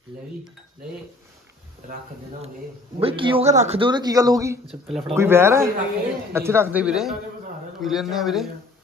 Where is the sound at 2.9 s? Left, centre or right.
Centre.